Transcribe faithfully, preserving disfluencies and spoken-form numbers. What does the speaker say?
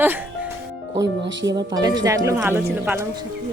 ওই মাসি আবার পালং শাক তুলে তুলে যাগুলো ভালো ছিল পালং শাক।